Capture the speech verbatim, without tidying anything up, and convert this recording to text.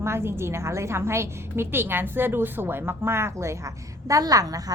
มากๆจริงๆนะคะ เลยทำให้มิติงานเสื้อดูสวยมากๆเลยค่ะ ด้านหลังนะคะ